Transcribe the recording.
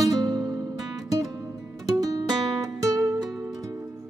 (no speech)